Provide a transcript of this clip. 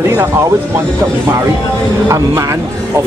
Selena always wanted to marry a man of